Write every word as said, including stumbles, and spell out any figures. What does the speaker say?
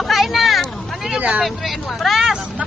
Kain na! Sige lang. Press!